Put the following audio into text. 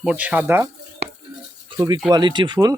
মোট সাদা, খুবই কোয়ালিটিফুল।